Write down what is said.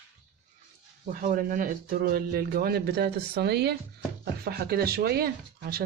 وأحاول ان أنا الجوانب بتاعه الصينية ارفعها كده شوية عشان.